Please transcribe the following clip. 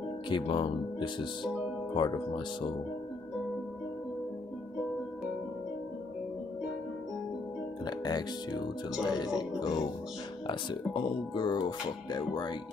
Keep on, this is part of my soul. And I asked you to let it go. I said, oh girl, fuck that right.